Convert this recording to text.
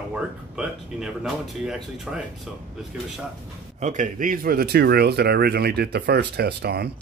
Work, but you never know until you actually try it. So let's give it a shot. Okay, these were the two reels that I originally did the first test on.